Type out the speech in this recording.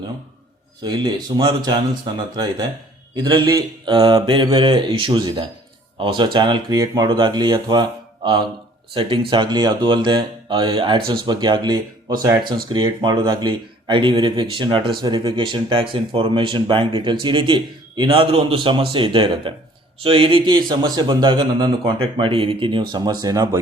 So ಇಲ್ಲಿ ಸುಮಾರು channels ನನ್ನ ಹತ್ರ ಇದೆ. ಇದರಲ್ಲಿ ಬೇರೆ ಬೇರೆ ಇಶ್ಯೂಸ್ ಇದೆ. ಹೊಸ ಚಾನಲ್ ಕ್ರಿಯೇಟ್ ಮಾಡೋದಾಗಲಿ ಅಥವಾ ಸೆಟ್ಟಿಂಗ್ಸ್ ಆಗಲಿ, ಅದು ಅಲ್ಲದೆ ಆ್ಯಡ್ಸೆನ್ಸ್ ಬಗ್ಗೆ ಆಗಲಿ, ಹೊಸ ಆ್ಯಡ್ಸೆನ್ಸ್ ಕ್ರಿಯೇಟ್ ಮಾಡೋದಾಗಲಿ, ID verification, address verification, tax information, bank details, ಈ ರೀತಿ ಏನಾದರೂ ಒಂದು ಸಮಸ್ಯೆ ಇದ್ದೇ ಇರುತ್ತೆ. ಸೊ ಈ ರೀತಿ ಸಮಸ್ಯೆ ಬಂದಾಗ ನನ್ನನ್ನು ಕಾಂಟ್ಯಾಕ್ಟ್ ಮಾಡಿ. ಈ ರೀತಿ ನೀವು ಸಮಸ್ಯೆನ.